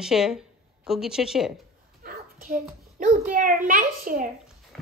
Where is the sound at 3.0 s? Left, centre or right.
Right.